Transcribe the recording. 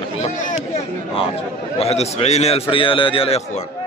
71,000 ريال هذه الاخوان.